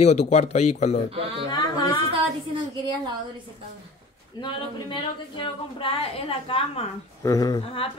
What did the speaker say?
Digo, tu cuarto ahí cuando... Por eso estaba diciendo que querías lavadora y secadora. No, lo primero que quiero comprar es la cama. Ajá.